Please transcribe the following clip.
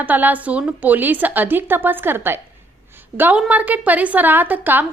आला असून पोलीस अधिक तपास करतायत. गाऊन मार्केट परिसरात काम.